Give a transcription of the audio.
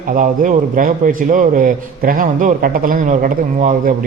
அதாவது ஒரு கிரக பயிற்சியில் ஒரு கிரகம் வந்து ஒரு கட்டத்துலேருந்து இன்னொரு கட்டத்துக்கு மூவ் ஆகுது.